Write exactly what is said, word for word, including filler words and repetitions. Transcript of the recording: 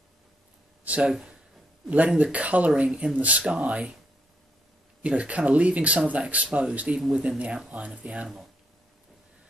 So letting the colouring in the sky, you know, kind of leaving some of that exposed even within the outline of the animal.